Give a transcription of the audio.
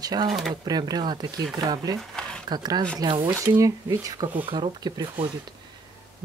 Вот приобрела такие грабли как раз для осени. Видите, в какой коробке приходит.